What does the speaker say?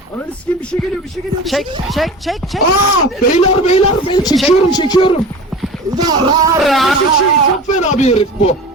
Ananı sikeyim, bir şey geliyor, bir şey geliyor. Çek çek çek çek. Aa, beyler beyler beyler, çekiyorum çekiyorum. Çok fena bir herif bu.